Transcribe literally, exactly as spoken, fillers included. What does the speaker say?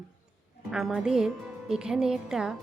আমাদের এখানে একটা।